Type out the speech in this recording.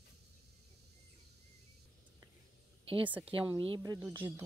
Esse aqui é um híbrido de